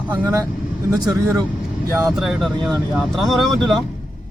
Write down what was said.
അങ്ങനെ ഇന്ന് ചെറിയൊരു യാത്രയായിട്ട് ഇറങ്ങിയതാണ്. യാത്ര എന്ന് പറയാൻ പറ്റില്ല.